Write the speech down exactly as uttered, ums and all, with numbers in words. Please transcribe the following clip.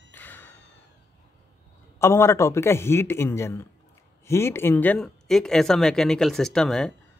अब हमारा टॉपिक है heat engine. Heat engine एक ऐसा मैकेनिकल सिस्टम है।